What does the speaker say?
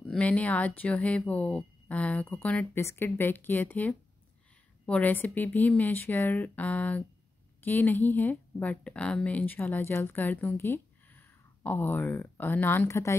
मैंने आज जो है वो coconut biscuit bake किए थे, वो रेसिपी भी मैं शेयर की नहीं है, बट मैं इंशाल्लाह जल्द कर दूँगी। और नान खताई।